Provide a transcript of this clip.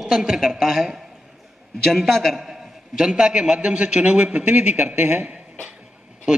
लोकतंत्र करता है, जनता के माध्यम से चुने हुए प्रतिनिधि करते हैं। तो।